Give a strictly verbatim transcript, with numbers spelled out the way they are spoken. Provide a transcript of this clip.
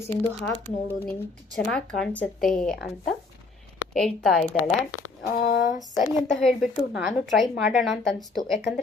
ಸಿಂಧು, ಹಾಕಿ ನೋಡು, ನಿನ್ಗೆ ಚೆನ್ನಾಗಿ ಕಾಣಿಸುತ್ತೆ ಅಂತ ಹೇಳ್ತಾ ಇದ್ದಾಳೆ. ಸರಿ ಅಂತ ಹೇಳಿಬಿಟ್ಟು ನಾನು ಟ್ರೈ ಮಾಡೋಣ ಅಂತ ಅನಿಸ್ತು, ಯಾಕಂದರೆ.